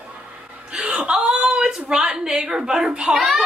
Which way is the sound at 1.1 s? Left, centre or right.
Right.